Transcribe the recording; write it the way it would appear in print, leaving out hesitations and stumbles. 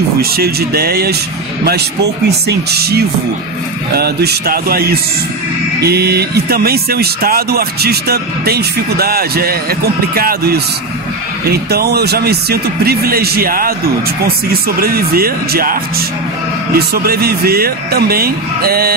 Cheio de ideias, mas pouco incentivo do Estado a isso. E também ser um Estado, o artista tem dificuldade, é complicado isso. Então eu já me sinto privilegiado de conseguir sobreviver de arte e sobreviver também.